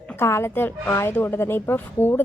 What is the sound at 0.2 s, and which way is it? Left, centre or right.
A woman's voice, left.